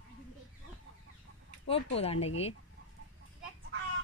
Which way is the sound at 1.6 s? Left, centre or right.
Centre.